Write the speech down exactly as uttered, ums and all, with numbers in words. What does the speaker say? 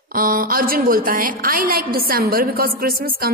Arjun बोलता है, I like December because Christmas.